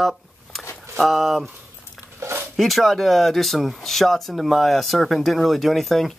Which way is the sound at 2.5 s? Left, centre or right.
Centre.